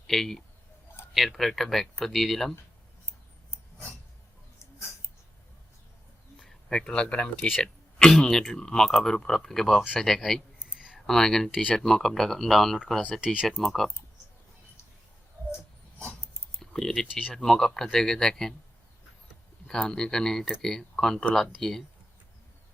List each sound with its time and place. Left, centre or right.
0.1 s speech: centre
4.6 s a sound: left
6.4 s speech: centre
7.5 s speech: centre
10.8 s a sound: centre
11.0 s speech: centre
13.2 s speech: centre
13.6 s speech: centre
16.6 s typing: centre
17.3 s speech: centre
19.6 s speech: centre